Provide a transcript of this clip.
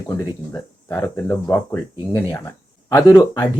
കൊണ്ടിരിക്കുന്നത്. താരത്തിന്റെ വാക്കുകൾ ഇങ്ങനെയാണ്: അതൊരു അടി.